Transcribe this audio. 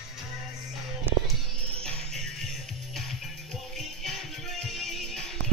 (no speech)